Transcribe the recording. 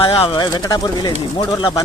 Venkatapur village, మూడు ఊర్ల.